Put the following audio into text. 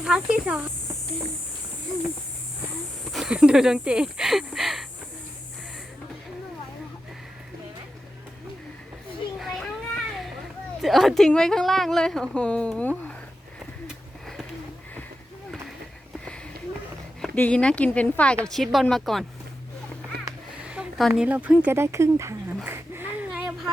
พักที่สอง ดูน้องเจ ทิ้งไว้ข้างล่าง เออทิ้งไว้ข้างล่างเลย โอ้โห ดีนะกินเป็นฝ้ายกับชีสบอลมาก่อน ตอนนี้เราเพิ่งจะได้ครึ่งทาง นั่นไงพ